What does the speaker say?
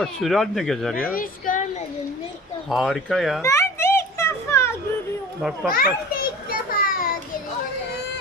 Sürü halinde gezer ya. Ben hiç görmedim. İlk defa. Harika ya. Ben de ilk defa görüyorum. Bak bak bak. Ben de ilk defa görüyorum.